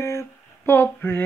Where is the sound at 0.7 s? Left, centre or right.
Left.